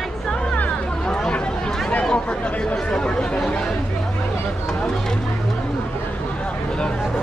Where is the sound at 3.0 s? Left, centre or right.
Left.